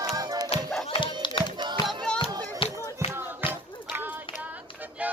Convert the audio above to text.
Славянди, віночки.